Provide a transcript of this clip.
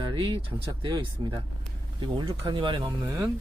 장착되어 있습니다. 그리고 올뉴 카니발에 없는